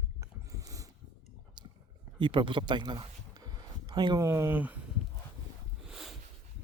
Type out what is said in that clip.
이빨 무섭다 인간아. 아이고.